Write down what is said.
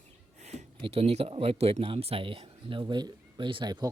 ไอ้ตัวนี้ก็ไว้เปิดน้ำใส่แล้วไว้ใส่พวก